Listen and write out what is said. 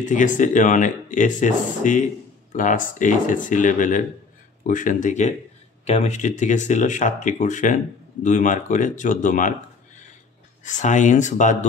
থেকে মানে SSC plus HSC লেভেলের কোশ্চেন থেকে। কেমিস্ট্রি থেকে ছিল 7টি কোশ্চেন, 2 মার্ক করে 14 মার্ক। সায়েন্স বা।